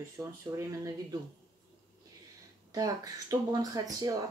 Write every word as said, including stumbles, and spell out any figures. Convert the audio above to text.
есть он все время на виду. Так, что бы он хотел?